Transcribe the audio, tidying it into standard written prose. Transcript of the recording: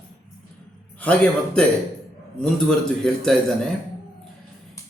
ಹಾಗೆ ಮತ್ತೆ ಮುಂದುವರೆದು ಹೇಳ್ತಾ ಇದ್ದಾನೆ.